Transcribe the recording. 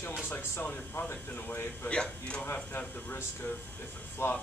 Almost like selling your product in a way, but you don't have to have the risk of if it flops.